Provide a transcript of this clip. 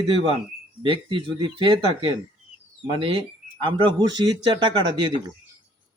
হৃদয়বান ব্যক্তি যদি পেয়ে থাকেন, মানে আমরা হুশি ইচ্ছা টাকাটা দিয়ে দিব।